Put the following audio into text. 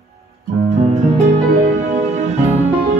(no speech)